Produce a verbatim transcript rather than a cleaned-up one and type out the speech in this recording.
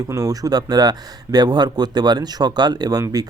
কোনো ওষুধ আপনারা ব্যবহার করতে পারেন সকাল এবং বিকাল।